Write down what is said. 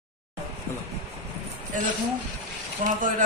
ଏ ଦେଖୁନ୍, ଆପଣ ତ ଏଇଟା।